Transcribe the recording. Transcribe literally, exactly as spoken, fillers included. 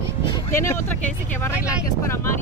Tiene otra que dice que va a arreglar, que es para Mari.